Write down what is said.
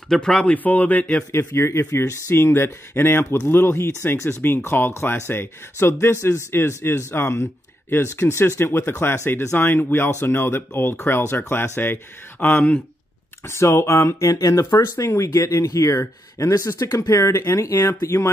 They're probably full of it if you're seeing that an amp with little heat sinks is being called Class A. So this is consistent with the Class A design. We also know that old Krells are Class A. And the first thing we get in here, and this is to compare to any amp that you might